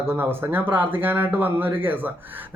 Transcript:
അവസ്ഥ. ഞാൻ പ്രാർത്ഥിക്കാനായിട്ട് വന്നൊരു കേസാണ്.